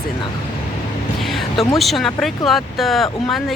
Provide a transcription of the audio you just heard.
Тому що, наприклад, у мене